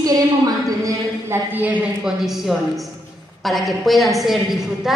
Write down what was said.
Queremos mantener la tierra en condiciones para que puedan ser disfrutadas.